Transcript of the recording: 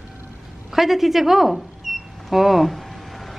खै त थिचेको हो।